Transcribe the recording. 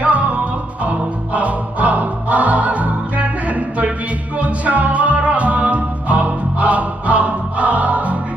난 한 떨기꽃처럼.